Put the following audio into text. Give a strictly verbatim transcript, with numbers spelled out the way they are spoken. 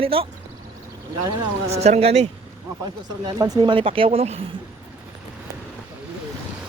Ito? Sarangani na mga Sarangani. Mga fans ko Sarangani. Fans ni Manny Pacquiao ko no.